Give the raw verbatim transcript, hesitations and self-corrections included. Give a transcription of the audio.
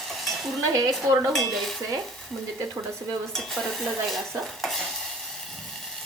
पूर्ण हे कोरडं होऊ द्यायचं आहे, म्हणजे ते थोडंसं व्यवस्थित परतलं जाईल असं.